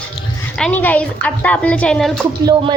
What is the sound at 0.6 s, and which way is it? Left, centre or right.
A woman's voice, centre.